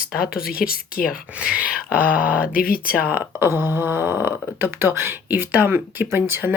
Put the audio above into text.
Статус гірських. Дивіться, тобто і там ті пенсіонери.